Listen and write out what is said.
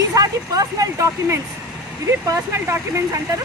These are the personal documents. ఇవి personal documents అంటారు.